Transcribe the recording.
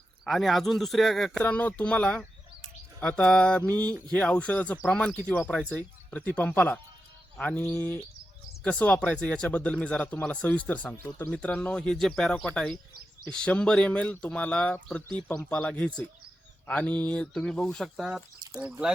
आणि अजून दुसऱ्या मित्रांनो, तुम्हाला आता मी हे औषधाचं प्रमाण किती वापरायचं आहे प्रतिपंपाला आणि कसं वापरायचं याच्याबद्दल मी जरा तुम्हाला सविस्तर सांगतो. तर मित्रांनो, हे जे पॅराकॉट आहे हे 100 ml तुम्हाला प्रतिपंपाला घ्यायचं आहे आणि तुम्ही बघू शकता.